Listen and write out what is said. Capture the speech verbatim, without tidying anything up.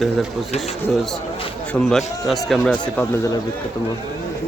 দুই হাজার পঁচিশ রোজ সোমবার। তো আজকে আমরা আছি পাবনা জেলার বিখ্যাতম।